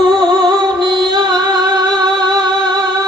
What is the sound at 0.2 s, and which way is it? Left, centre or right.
Music, right.